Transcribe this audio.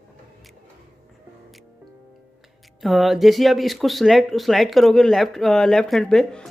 जैसे ही आप इसको स्लाइड करोगे लेफ्ट हैंड पे,